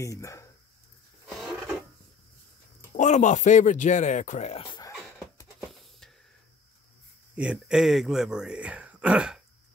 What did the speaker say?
One of my favorite jet aircraft in egg livery.